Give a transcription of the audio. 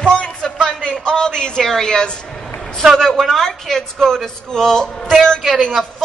Importance of funding all these areas so that when our kids go to school, they're getting a